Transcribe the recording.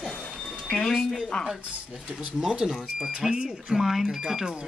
Going up. Lift. It was modernised by Please mind the door.